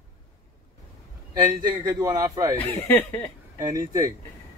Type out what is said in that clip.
Anything you could do on a Friday. Anything.